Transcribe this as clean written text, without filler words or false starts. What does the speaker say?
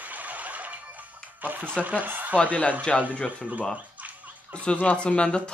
Bax, fürsətdən istifadə elədi, gəldi, götürdü bax. Sözün açığı məndə.